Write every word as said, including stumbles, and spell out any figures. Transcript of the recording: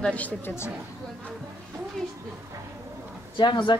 Иштеп жатышат. Жаңы.